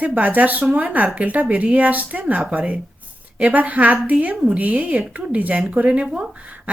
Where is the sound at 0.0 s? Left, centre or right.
Right.